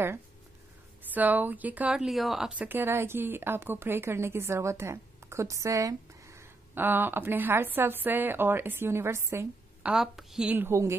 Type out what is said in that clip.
सो ये कार्ड लियो आपसे कह रहा है कि आपको प्रे करने की जरूरत है खुद से, अपने हायर सेल्फ से और इस यूनिवर्स से। आप हील होंगे।